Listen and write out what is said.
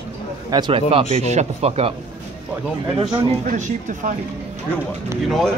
That's what I thought, bitch. Shut the fuck up. There's no need for the sheep to fight. You know what?